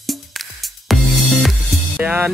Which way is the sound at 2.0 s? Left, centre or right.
Centre.